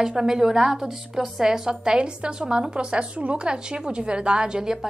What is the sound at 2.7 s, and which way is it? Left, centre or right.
A woman's voice, right.